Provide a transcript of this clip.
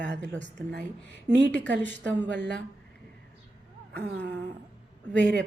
వ్యాధులు వస్తున్నాయి. నీటి కలుషితం వల్ల వేరే.